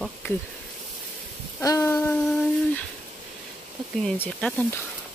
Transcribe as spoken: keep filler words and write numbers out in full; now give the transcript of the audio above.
Pob kws ơ pob kws chỉ cắt thân.